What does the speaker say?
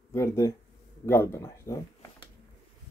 Verde, galben aici, da?